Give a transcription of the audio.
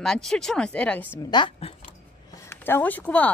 17,000원 세일하겠습니다. 자, 59번.